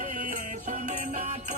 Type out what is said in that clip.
শোনে না।